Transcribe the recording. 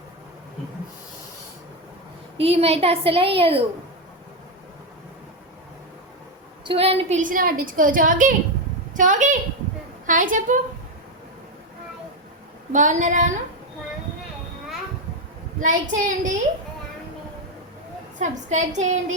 ఈమె అస్సలే అయ్యదు. చూడండి, పిలిచిన పట్టించుకో. చోకి చోకి, హాయ్ చెప్పు. బాగున్నారా? లైక్ చేయండి, సబ్స్క్రైబ్ చేయండి.